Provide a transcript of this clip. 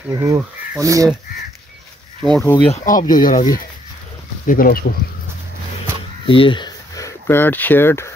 ओहो, पानी है, चोट हो गया। आप जो यार आगे लेकर आओ उसको। ये पैंट शर्ट।